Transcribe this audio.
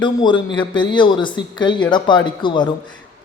ஒரு மிகப்பெரிய ஒரு சிக்கல் எடப்பாடிக்கு வரும்.